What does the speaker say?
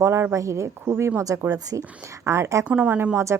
বলার বাহিরে খুবই মজা করেছি। আর এখনও মানে মজা।